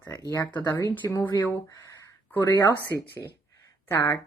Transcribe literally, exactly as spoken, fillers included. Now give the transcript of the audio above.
I jak to Da Vinci mówił, curiosity. Tak.